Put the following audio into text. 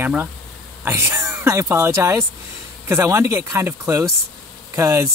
Camera. I apologize, because I wanted to get kind of close, because